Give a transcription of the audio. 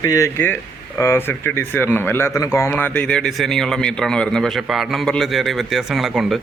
Tick Swift ഡിസയറിനും എല്ലാത്തിനും common ആയിട്ട് ഇതേ ഡിസൈനിങ് ഉള്ള മീറ്ററാണ് വരുന്നത്. പക്ഷേ പാർട്ട് നമ്പറിൽ ചെറിയ വ്യത്യാസങ്ങളൊക്കെ ഉണ്ട്.